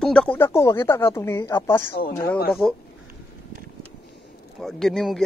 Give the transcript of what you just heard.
Itong dako-dako, makita ka itong ni Apas. Oh, ni Apas. Dako. Wa gyud nimo.